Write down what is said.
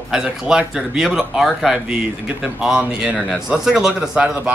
as a collector to be able to archive these and get them on the internet. So let's take a look at the side of the box.